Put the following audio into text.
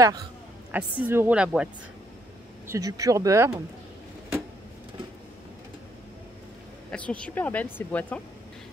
À 6 € la boîte. C'est du pur beurre. Elles sont super belles ces boîtes, hein.